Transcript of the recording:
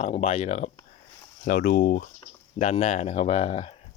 างใบแล้วครับ เราดู ด้านหน้านะครับว่า